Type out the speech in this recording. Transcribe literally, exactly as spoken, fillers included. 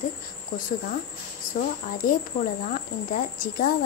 கொசு தான். ஸோ அதே போல் தான் இந்த ஜிகா.